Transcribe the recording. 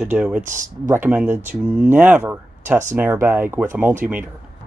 To do. It's recommended to never test an airbag with a multimeter.